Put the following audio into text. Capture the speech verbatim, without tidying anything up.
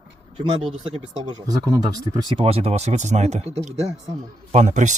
Щоб в мене було достатньо підстав В вважати. Законодавстві, при всій повазі до вас, і ви це знаєте. Ну, то де, де саме? Пане, при всій.